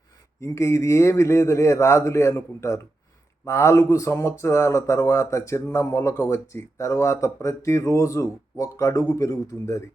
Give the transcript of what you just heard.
ఇంక ఇది ఏమి లేదులే, రాదులే అనుకుంటారు. 4 సంవత్సరాల తర్వాత చిన్న మొలక వచ్చి తర్వాత ప్రతిరోజు ఒక్క అడుగు పెరుగుతుంది అది.